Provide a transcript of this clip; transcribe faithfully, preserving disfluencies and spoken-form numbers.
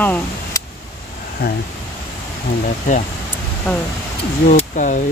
À, là thế à? Ừ. Vô cái.